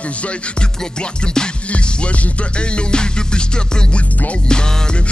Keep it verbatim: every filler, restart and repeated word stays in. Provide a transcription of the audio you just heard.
Zay, deep in the block, them deep east legends. There ain't no need to be stepping, we flow nine.